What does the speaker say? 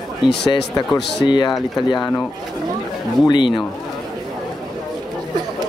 In sesta corsia l'italiano Gulino.